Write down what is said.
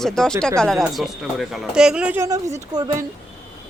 10টা কালার আছে। 10টা করে কালার। তো এগুলোর জন্য ভিজিট করবেন।